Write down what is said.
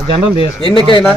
ఎన్నికైన.